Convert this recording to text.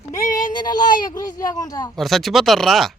మేమేం తినాలా egg rice లేకుండా? వాడు చచ్చిపోతారా.